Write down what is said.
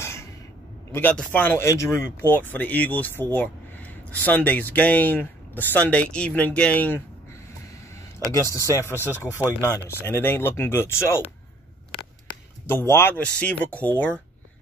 We got the final injury report for the Eagles for Sunday's game, the Sunday evening game against the San Francisco 49ers, and it ain't looking good. So, the wide receiver corps